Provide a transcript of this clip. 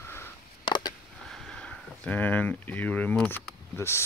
Then you remove the